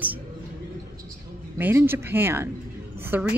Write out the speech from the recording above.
Made in Japan.